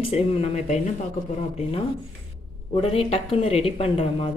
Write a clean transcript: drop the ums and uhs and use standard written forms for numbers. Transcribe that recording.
நம்ம இப்போ என்ன பார்க்க போகிறோம் அப்படின்னா, உடனே டக்குன்னு ரெடி பண்ணுற மாதிரி.